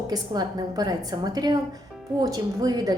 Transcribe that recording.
Поки склад не вбереться матеріал, потім видалю.